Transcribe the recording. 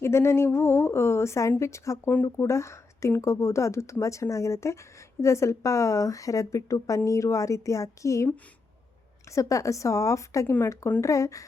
ಇದನ್ನು ನೀವು ಸ್ಯಾಂಡ್ವಿಚ್ಗೆ ಹಾಕ್ಕೊಂಡು ಕೂಡ ತಿನ್ಕೋಬೋದು, ಅದು ತುಂಬ ಚೆನ್ನಾಗಿರುತ್ತೆ. ಇದು ಸ್ವಲ್ಪ ಹೆರೆದ್ಬಿಟ್ಟು ಪನ್ನೀರು ಆ ರೀತಿ ಹಾಕಿ ಸ್ವಲ್ಪ ಸಾಫ್ಟಾಗಿ ಮಾಡಿಕೊಂಡ್ರೆ.